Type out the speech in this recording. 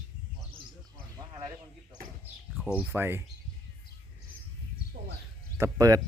โคมไฟ แต่เปิด